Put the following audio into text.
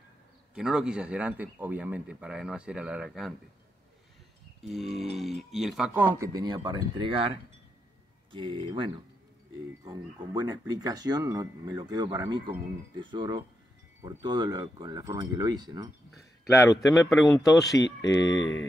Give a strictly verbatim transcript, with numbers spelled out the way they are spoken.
Que no lo quise hacer antes, obviamente, para no hacer al aracante. Y, y el facón que tenía para entregar, que bueno, eh, con, con buena explicación, no, me lo quedo para mí como un tesoro por todo lo, con la forma en que lo hice, ¿no? Claro, usted me preguntó si eh,